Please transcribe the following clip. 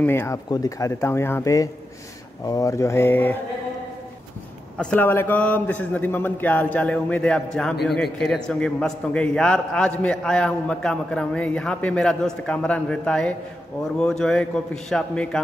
मैं आपको दिखा देता हूँ यहाँ पे। और जो है अस्सलाम वालेकुम, this is Nadeem Mohammad. क्या हाल चाल है? उम्मीद है आप जहाँ भी होंगे खैरियत से होंगे, मस्त होंगे। यार आज मैं आया हूँ मक्का मुकर्रमा में। यहाँ पे मेरा दोस्त कामरान रहता है और वो जो है कॉफ़ी शॉप में काम।